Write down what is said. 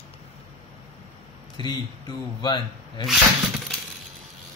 3, 2, 1.